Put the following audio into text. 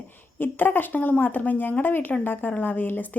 ഇത്ര കഷ്ണങ്ങൾ മാത്രമേ ഞങ്ങളുടെ വീട്ടിലുണ്ടാക്കാറുള്ള അവിയൽ.